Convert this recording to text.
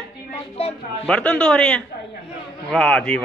बर्तन धो रहे हैं। वाह जी।